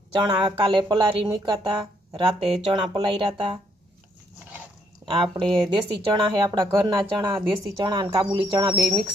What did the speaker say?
ચણા કાલે પલારી મૂક્યા હતા, રાતે ચણા પલાળ્યા હતા. આપણે દેશી ચણા છે, આપણા ઘરના ચણા, દેશી ચણા અને કાબુલી ચણા બે મિક્સ.